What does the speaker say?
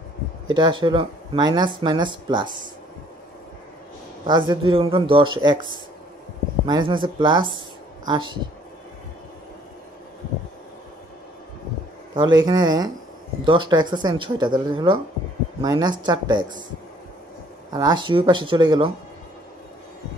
এটা আসলে হলো minus minus plus, 5 দিয়ে 2 গুণ করলাম 10 এক্স, মাইনাস মাইনাসে প্লাস 80। তাহলে এখানে 10টা এক্স আছে, 6টা, তাহলে হলো মাইনাস 4টা এক্স, আর 80 ওই পাশে চলে গেল।